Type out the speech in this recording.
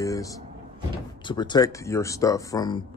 Is to protect your stuff from